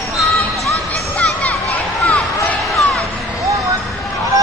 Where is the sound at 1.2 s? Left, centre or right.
Left.